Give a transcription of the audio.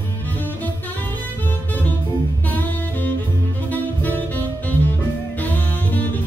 (no speech)